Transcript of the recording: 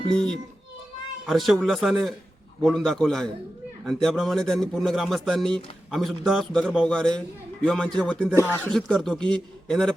आपली हर्ष उल्हासाने बोलून दाखवलं आहे आणि त्याप्रमाणे त्यांनी पूर्ण ग्रामस्थांनी, आम्ही सुद्धा सुधाकर भाऊ घारे युवा मंचाच्या वतीने त्यांना आश्वासित करतो की येणाऱ्या.